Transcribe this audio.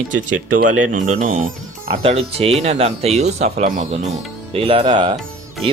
చెట్టు వలె నుండును, అతడు చేయనదంతయు సఫలమగును. ప్రియులారా, ఈ